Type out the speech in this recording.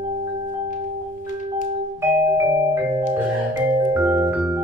(no speech)